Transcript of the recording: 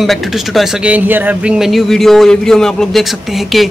Back to Twister Toys again. Here I bring my new video. ये video में आप लोग देख सकते हैं कि।